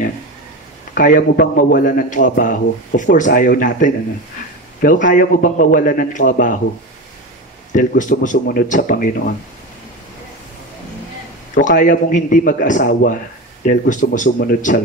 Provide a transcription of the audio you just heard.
Kaya mo bang mawala ng trabaho? Of course, ayaw natin. Ano? Pero kaya mo bang mawala ng trabaho dahil gusto mo sumunod sa Panginoon? O kaya mong hindi mag-asawa dahil gusto mo sumunod sa